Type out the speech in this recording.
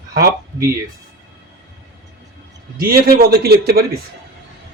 Half DF. DF এর বদলে কি লিখতে পারি? B square.